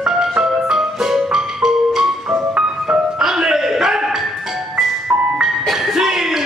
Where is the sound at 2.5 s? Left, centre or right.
Right.